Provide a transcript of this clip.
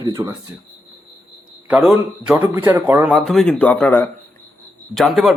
চলে আসছে। কারণ জটক বিচার করার মাধ্যমে কিন্তু আপনারা জানতে পারবেন।